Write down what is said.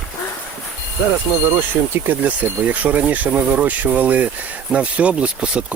Зараз ми вирощуємо тільки для себе. Якщо раніше ми вирощували на всю область.